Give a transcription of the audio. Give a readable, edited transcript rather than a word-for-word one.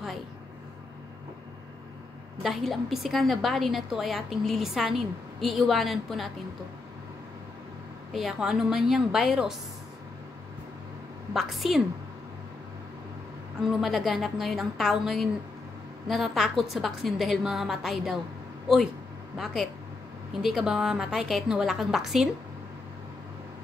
Dahil ang physical na body na to ay ating lilisanin, iiwanan po natin to. Kaya kung ano man yung virus, vaccine, ang lumalaganap ngayon, ang tao ngayon natatakot sa vaccine dahil mamamatay daw. Oy, bakit? Hindi ka ba mamamatay kahit na wala kang vaccine?